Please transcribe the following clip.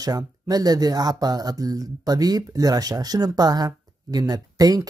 ما الذي أعطى الطبيب لرشا؟ شنو انطاها؟ قلنا pain.